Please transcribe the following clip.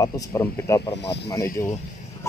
उस परमपिता परमात्मा ने जो।